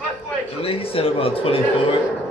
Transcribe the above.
And then he said about 24.